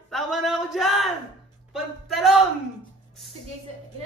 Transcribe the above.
Tama na ako dyan! Pantalon! Sige,